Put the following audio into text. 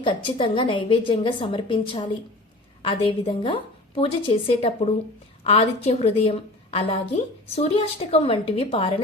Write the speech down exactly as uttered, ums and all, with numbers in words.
ఖచ్చితంగా నైవేద్యంగా సమర్పించాలి. అదేవిధంగా పూజ చేసేటప్పుడు ఆదిత్య హృదయం, అలాగే సూర్యాష్టకం వంటివి పారణ.